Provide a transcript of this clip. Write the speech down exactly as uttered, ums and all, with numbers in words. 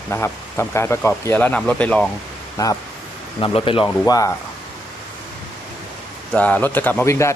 นะครับทำการประกอบเกียร์แล้วนำรถไปลองนะครับ นำรถไปลองดูว่า จะรถจะกลับมาวิ่งได้